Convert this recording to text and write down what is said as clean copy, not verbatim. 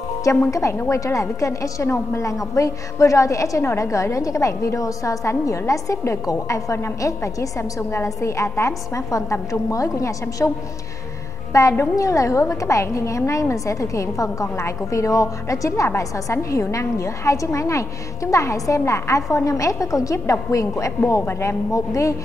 Chào mừng các bạn đã quay trở lại với kênh S Channel, mình là Ngọc Vi. Vừa rồi thì S Channel đã gửi đến cho các bạn video so sánh giữa flagship đời cũ iPhone 5s và chiếc Samsung Galaxy A8 smartphone tầm trung mới của nhà Samsung. Và đúng như lời hứa với các bạn thì ngày hôm nay mình sẽ thực hiện phần còn lại của video, đó chính là bài so sánh hiệu năng giữa hai chiếc máy này. Chúng ta hãy xem là iPhone 5s với con chip độc quyền của Apple và RAM 1GB.